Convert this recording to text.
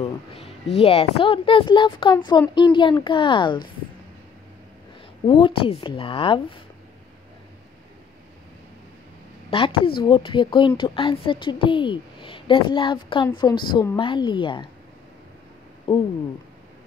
Yeah, so does love come from Indian girls? What is love? That is what we are going to answer today. Does love come from Somalia? Ooh.